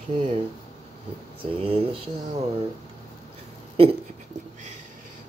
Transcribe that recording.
Hair. Singing in the shower.